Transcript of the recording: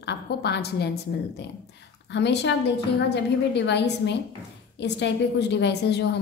आपको 5 लेंस मिलते हैं। हमेशा आप देखिएगा जब भी डिवाइस में इस टाइप के कुछ डिवाइसेस जो हम।